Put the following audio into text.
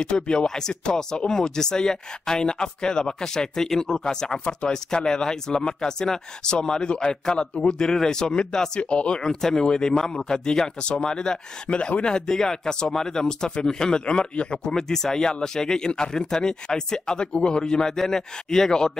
Etoobiya waxay si toosa u muujisay, ayna afkeedaba ka sheegtay in dhulkaasi Canfartu ay iska leedahay, islamarkaasina Soomaalidu ay qalad ugu dirirayso, midaasi oo u cuntami weyday maamulka deegaanka Soomaalida. Madaxweynaha deegaanka Soomaalida Mustafa Maxamed Cumar iyo xukuumaddiisa ayaa la sheegay in arrintani ay si adag uga hor yimaadeen, iyaga oo.